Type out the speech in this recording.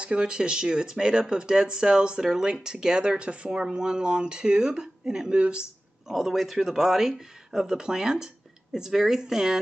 Vascular tissue. It's made up of dead cells that are linked together to form one long tube, and it moves all the way through the body of the plant. It's very thin.